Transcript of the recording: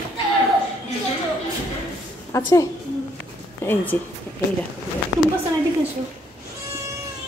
আছে, এই যে এই দেখো। এদিকে এসো।